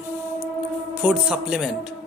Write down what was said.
Food supplement.